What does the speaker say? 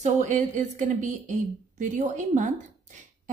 So it is going to be a video a month.